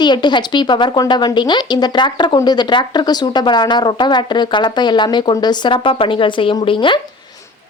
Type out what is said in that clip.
8 HP power கொண்ட வண்டிங்க. இந்த டிராக்டர் கொண்டு இந்த டிராக்டருக்கு சூட்டபிளான ரொட்டவேட்டரு, கலப்பை எல்லாமே கொண்டு சிறப்பாக பணிகள் செய்ய முடியுங்க.